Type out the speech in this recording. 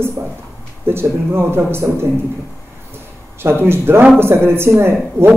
Desparte. De ce? Pentru că nu au o dragoste autentică. Și atunci dragostea care ține omul